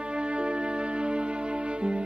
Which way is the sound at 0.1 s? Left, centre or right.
Right.